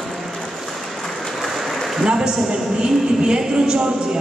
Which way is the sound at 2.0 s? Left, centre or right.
Right.